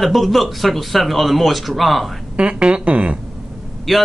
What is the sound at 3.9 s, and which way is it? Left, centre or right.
Speech, centre.